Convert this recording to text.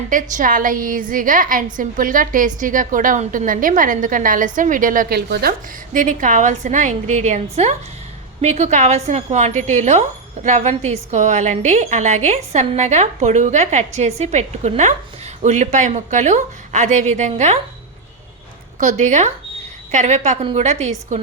అంటే చాలా ఈజీగా అండ్ సింపుల్గా టేస్టీగా కూడా ఉంటుందండి. మరి ఎందుకంటే ఆలస్యం, వీడియోలోకి వెళ్ళిపోదాం. దీనికి కావాల్సిన ఇంగ్రీడియంట్స్, మీకు కావాల్సిన క్వాంటిటీలో రవ్వను తీసుకోవాలండి. అలాగే సన్నగా పొడవుగా కట్ చేసి పెట్టుకున్న ఉల్లిపాయ ముక్కలు, అదేవిధంగా కొద్దిగా కరివేపాకును కూడా తీసుకున్నాను.